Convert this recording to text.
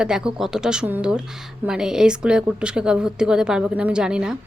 দেখো কতটা সুন্দর, মানে এই স্কুলে কুট্টুসকে কবে ভর্তি করতে পারবো কিনা আমি জানি না।